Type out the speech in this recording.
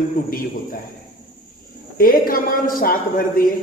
to D होता है। ए का मान 7 भर दिए।